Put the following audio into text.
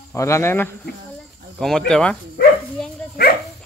Hola, nena. Hola. ¿Cómo te va? Bien, gracias.